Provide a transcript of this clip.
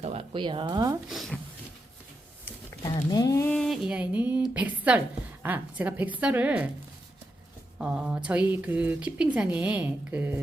왔고요. 그 다음에 이 아이는 백설. 아, 제가 백설을 저희 그 keeping장에 그